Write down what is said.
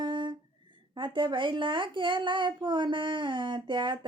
आत्याबाईला केलाय फोन, त्यात.